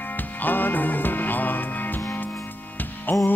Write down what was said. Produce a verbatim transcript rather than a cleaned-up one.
אנו עם.